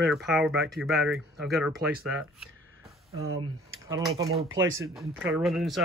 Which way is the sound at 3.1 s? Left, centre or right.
Right.